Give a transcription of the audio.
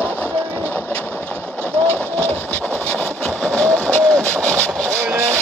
Oyna.